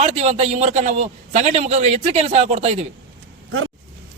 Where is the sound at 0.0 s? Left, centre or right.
Right.